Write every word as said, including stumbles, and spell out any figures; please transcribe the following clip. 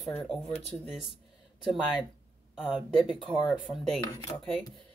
Over to this, to my uh, debit card from Dave, okay?